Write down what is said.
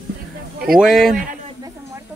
Bueno.